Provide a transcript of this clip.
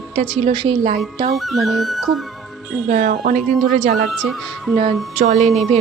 ছিল, সেই লাইটটাও মানে খুব অনেক দিন ধরে জ্বালাচ্ছে, জলে নেভে।